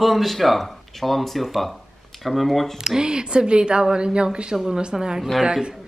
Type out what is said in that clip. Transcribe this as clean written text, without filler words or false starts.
Thënë diçka, inshallah më sjell fat. Ka me moq. Se blejta, po një jam këshillu nështë në arkitekt.